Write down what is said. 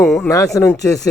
నాశనం చేసే.